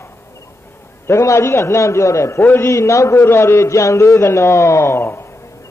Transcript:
ဒကမာကြီးကလှမ်းပြောတယ် ဖိုးကြီး နောက်ကိုတော်တွေကြံသေးသနော်။